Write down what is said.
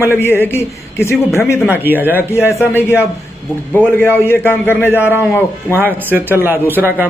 मतलब ये है कि किसी को भ्रमित ना किया जाए, कि ऐसा नहीं कि आप बोल गया हो ये काम करने जा रहा हूँ और वहां से चल रहा दूसरा काम।